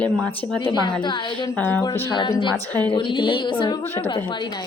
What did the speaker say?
মাছে ভাতে বাঙালি, ওকে সারাদিন মাছ খাইয়ে রেখে দিলে সেটাতে হ্যাপি।